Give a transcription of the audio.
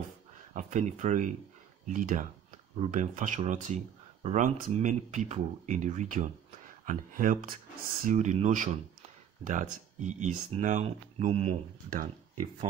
Of Afenifere leader Reuben Fasoranti ranked many people in the region and helped seal the notion that he is now no more than a.